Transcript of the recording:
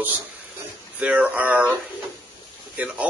There are, in all